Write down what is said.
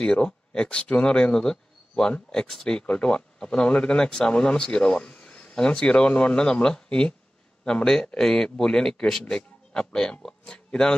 0, x2 എന്ന് പറയുന്നത് 1, x3 equal to 1. അപ്പോൾ നമ്മൾ എടുക്കുന്ന എക്സാമ്പിൾ എന്നാണ് 0 1. അങ്ങനെ 0 1 1 നമ്മൾ ഈ നമ്മുടെ ഈ ബൂലിയൻ ഇക്വേഷനിലേക്ക് അപ്ലൈ ചെയ്യാൻ പോവാം. ഇതാണ്.